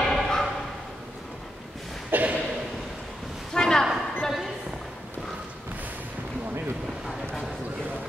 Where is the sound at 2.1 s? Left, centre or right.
Right.